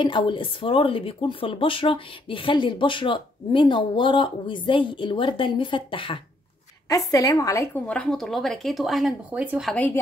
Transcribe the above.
أو الاصفرار اللي بيكون في البشرة، بيخلي البشرة منورة وزي الوردة المفتحة. السلام عليكم ورحمة الله وبركاته. أهلا باخواتي وحبايبي.